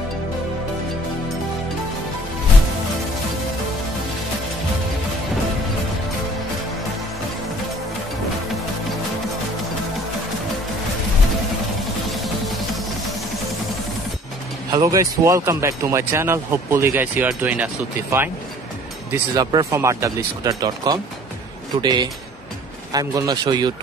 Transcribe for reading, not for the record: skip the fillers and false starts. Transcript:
Hello guys, welcome back to my channel. Hopefully guys you are doing absolutely fine. This is Abrar from rwscooter.com. Today I'm gonna show you